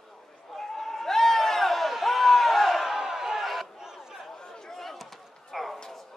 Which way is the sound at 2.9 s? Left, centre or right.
Centre.